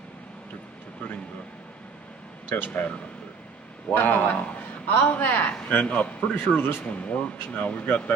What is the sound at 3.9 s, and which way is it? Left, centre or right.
Speech, left.